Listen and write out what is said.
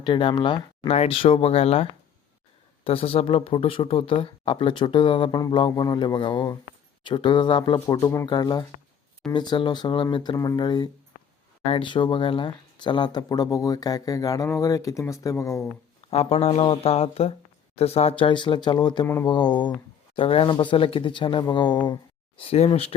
डॅमला night show बघायला. तसंच आपलं फोटोशूट होतं. आपला छोटू दादा पण ब्लॉग बनवले बघा हो. छोटू दादा आपला फोटो पण काढला. मी चाललो सगळं मित्रमंडळी नाईट शो बघायला. चला आता पुढं बघू काय काय गार्डन वगैरे किती मस्त आहे बघा हो. आपण आला होता आत, तर 6:40ला चालू होते म्हणून बघा हो. सगळ्यांना बसायला किती छान आहे बघा हो. सेम.